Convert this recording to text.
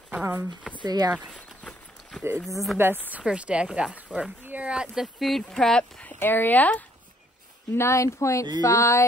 So yeah, this is the best first day I could ask for. We are at the food prep area, 9.5.